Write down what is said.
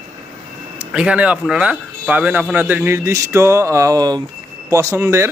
এখানে আপনারা পাবেন আপনাদের নির্দিষ্ট পছন্দের।